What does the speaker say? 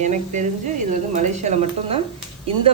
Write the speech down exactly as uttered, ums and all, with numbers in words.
எனக்கு தெரிஞ்சு இது வந்து மலேசியாவில் மட்டும்தான் இந்த.